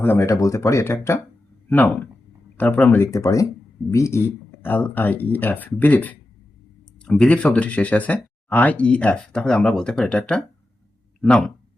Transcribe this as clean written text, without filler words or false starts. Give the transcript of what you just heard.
আমরা এটা বলতে পারি এটা একটা নাউন। তারপর আমরা লিখতে পারি BELIEF, belief. Belief শব্দটি শেষে আছে IEF, তাহলে আমরা বলতে পারি এটা একটা নাউন।